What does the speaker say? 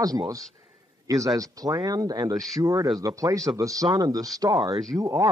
Cosmos is as planned and assured as the place of the sun and the stars. You are.